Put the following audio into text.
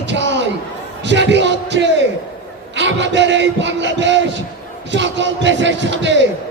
চাই, সেটি হচ্ছে আমাদের এই বাংলাদেশ সকল দেশের সাথে।